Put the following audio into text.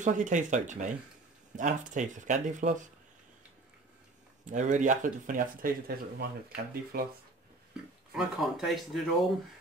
What it tastes like to me. An aftertaste of candy floss. I really after funny aftertaste, it tastes like reminds me of candy floss. I can't taste it at all.